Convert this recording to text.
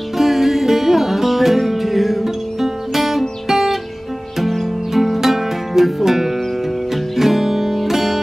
Day I begged you before.